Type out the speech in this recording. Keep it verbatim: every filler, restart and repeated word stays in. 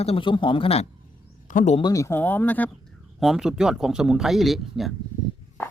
ท่านผู้ชมหอมขนาด เขาดมเบื้องนี่หอมนะครับ หอมสุดยอดของสมุนไพรอีหลีเนี่ย